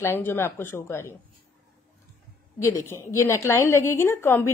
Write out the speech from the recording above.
Line जो मैं आपको शो कर रही हूँ, ये देखें, ये नेकलाइन लगेगी ना।